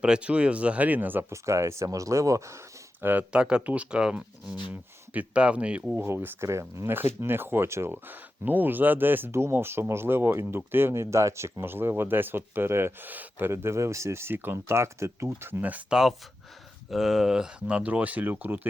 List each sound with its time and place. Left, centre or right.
0.0 s speech: centre
1.3 s speech: right
3.0 s speech: right
3.3 s speech: centre
6.0 s speech: right
15.9 s speech: centre; by 18.6 s right